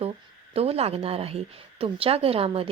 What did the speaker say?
तो लागणार आहे. तुमच्या घरामध्ये.